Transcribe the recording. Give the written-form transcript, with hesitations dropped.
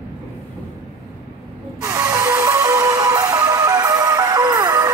(no speech)